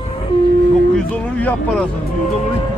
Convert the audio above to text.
900 dollar uy olib borasiz, 100 dollar.